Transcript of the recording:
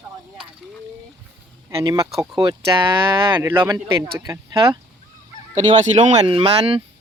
อันนี้หมากข้าวโพดจ้า เดี๋ยวรอมันเป็นจักกัน ฮะ ตอนนี้ว่าสิลงอันมัน